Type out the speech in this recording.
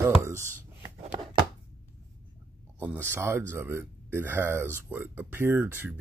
Because on the sides of it, it has what appear to